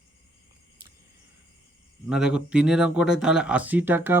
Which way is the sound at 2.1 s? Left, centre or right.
Centre.